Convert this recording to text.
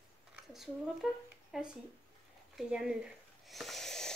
Ça s'ouvre pas? Ah si, il y a un nœud.